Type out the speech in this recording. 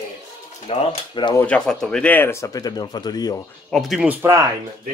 No? Ve l'avevo già fatto vedere, sapete, abbiamo fatto di io Optimus Prime.